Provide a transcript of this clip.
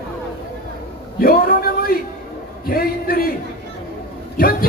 여러 명의 개인들이 견제.